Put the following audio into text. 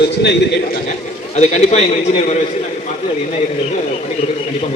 சின்ன இது கேட்டிருக்காங்க. அது கண்டிப்பாக எங்கள் இன்ஜினியர் வர வச்சு நாங்கள் பார்த்து அது என்ன ஏதுங்கிறத பண்ணி கொடுக்கறது கண்டிப்பாக.